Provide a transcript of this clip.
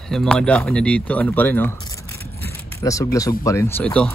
Yung mga dahon niya dito, ano pa rin, oh. Lasog-lasog pa rin. So ito,